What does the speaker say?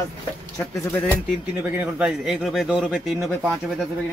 36 रुपये दर्जन, 3-3 रुपये की प्राइस, 1 रुपये, 2 रुपये, 3 रुपये, 5 रुपये, 10 रुपये।